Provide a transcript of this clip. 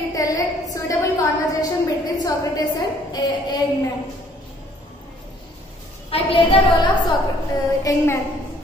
Tell a suitable conversation between Socrates and a young man. I play the role of young man.